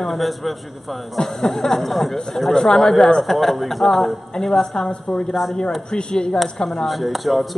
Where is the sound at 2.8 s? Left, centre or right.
Left.